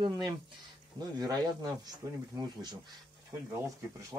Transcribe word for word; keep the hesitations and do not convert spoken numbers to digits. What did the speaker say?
Ну, вероятно, что-нибудь мы услышим. Хоть головка и пришла.